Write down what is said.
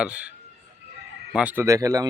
আর মাছ তো দেখাইলাম।